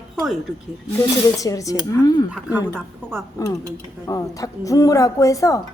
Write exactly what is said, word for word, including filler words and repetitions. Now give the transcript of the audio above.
퍼 이렇게. 그렇지, 그렇지, 그렇지. 음. 닭하고 다 퍼갖고 응. 이렇게 어, 닭 국물하고 해서.